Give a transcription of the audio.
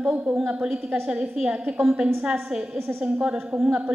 Tampouco unha política, xa dicía, que compensase eses encoros con unha.